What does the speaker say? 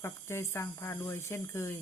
กับใจสังพารวยเช่นเคย